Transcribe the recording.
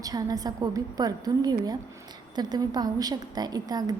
छान असा कोबी परतून घेऊया. तर तुम्ही पाहू शकता इथं अगदी.